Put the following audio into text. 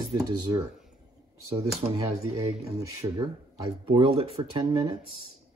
The dessert. So this one has the egg and the sugar. I've boiled it for 10 minutes.